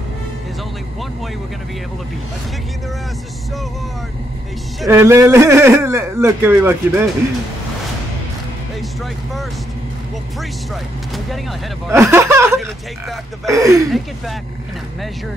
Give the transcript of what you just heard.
There's only one way we're gonna be able to beat them. By kicking their asses so hard, they shit. Lo que me imaginé. They strike first, we'll pre-strike. We're getting ahead of our. We're gonna take back the valley. Take it back in a measured.